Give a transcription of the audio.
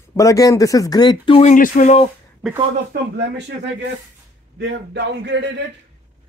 But again, this is grade 2 English willow. Because of some blemishes, I guess, they have downgraded it.